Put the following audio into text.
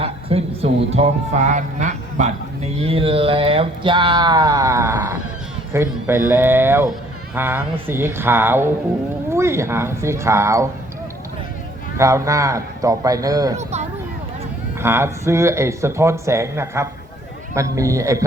ขึ้นสู่ท้องฟ้าณบัดนี้แล้วจ้า ขึ้นไปแล้ว หางสีขาวอุ้ยหางสีขาว คราวหน้าต่อไปเนอ หาซื้อไอ้สะท้อนแสงนะครับ มันมีไอ้